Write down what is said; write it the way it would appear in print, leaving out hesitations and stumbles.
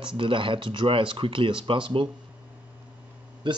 That I had to dry as quickly as possible. The